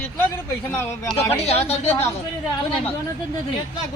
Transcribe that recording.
કેટલા જણ પૈસા માંગો? તો પડી જાય, તાર બે માગો. કોઈ નહીં માગો. જ નથી. કેટલા?